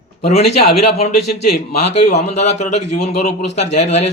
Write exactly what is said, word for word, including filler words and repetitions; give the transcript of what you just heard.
परभणीच्या अविरा फाउंडेशनचे महाकवी वामनदादा कर्डक जीवनगौरव पुरस्कार जाहीर झाले.